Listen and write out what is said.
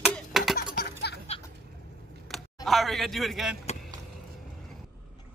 Alright, we're gonna do it again.